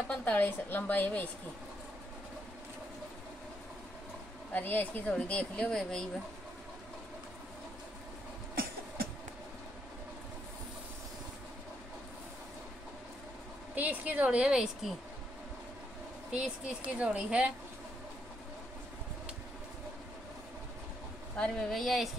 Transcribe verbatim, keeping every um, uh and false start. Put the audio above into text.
पैंतालीस लंबाई है भाई इसकी। और ये इसकी जोड़ी देख लियो भाई भाई। तीस की जोड़ी है भाई इसकी, तीस की इसकी जोड़ी है। और भैया इसकी।